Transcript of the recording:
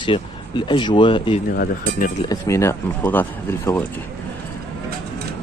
Lajwa i dinni ɣa daxel niɣ d latmina n lxuḍart d lfawakih.